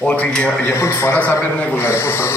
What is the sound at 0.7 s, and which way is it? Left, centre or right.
A man's voice, left.